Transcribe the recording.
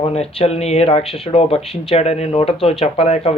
నెచ్చల్ని ఏ రాక్షసుడో భక్షించాడని నోటితో చెప్పలేక.